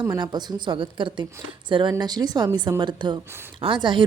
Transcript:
मनापासून स्वागत करते. सर्वांना श्री स्वामी समर्थ. आज आहे.